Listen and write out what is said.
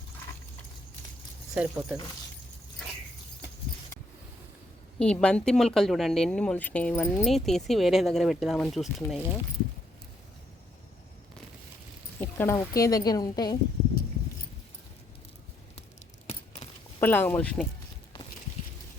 సరిపోతుంది. ఈ బంతి మొలకలు చూడండి ఎన్ని మొలిచినాయి. ఇవన్నీ తీసి వేరే దగ్గర పెట్టుదామని చూస్తున్నాయి. ఇక్కడ ఒకే దగ్గర ఉంటే కుప్పలాగా మొలిచినాయి.